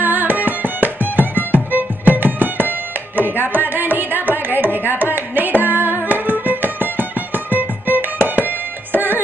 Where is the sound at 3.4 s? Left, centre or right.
Right.